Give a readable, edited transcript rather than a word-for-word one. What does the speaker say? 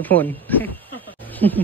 Phone.